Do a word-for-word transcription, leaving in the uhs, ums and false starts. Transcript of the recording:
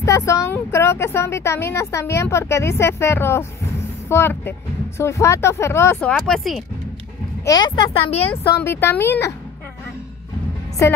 Estas son, creo que son vitaminas también porque dice ferroforte, sulfato ferroso. Ah, pues sí. Estas también son vitaminas. Se